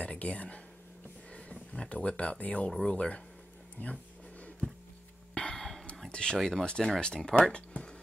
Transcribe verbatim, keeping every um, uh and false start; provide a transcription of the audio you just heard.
That again. I have to whip out the old ruler. Yeah. I'd like to show you the most interesting part.